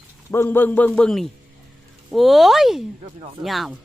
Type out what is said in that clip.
เบิ่งเบิ่งเบิ่งเบิ่งนี่ โอ้ย เด้อพี่น้องเด้อ ยาว